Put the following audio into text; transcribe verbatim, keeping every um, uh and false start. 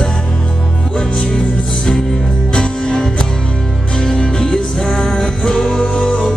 What you see? Yes, I hope.